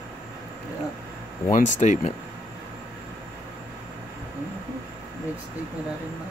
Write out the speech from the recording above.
Yeah. One statement. Make statement I didn't like.